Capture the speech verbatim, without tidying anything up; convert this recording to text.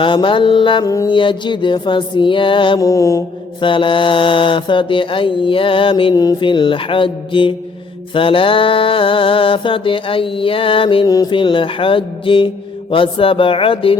فمن لم يجد فصيام ثلاثة أيام في الحج ثلاثة أيام في الحج وسبعة.